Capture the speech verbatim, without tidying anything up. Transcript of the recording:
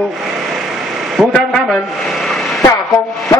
福昌他们罢工。